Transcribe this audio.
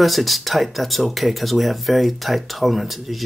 Because it's tight, that's okay, because we have very tight tolerances. You